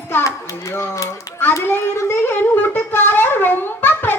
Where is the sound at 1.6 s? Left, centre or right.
Left.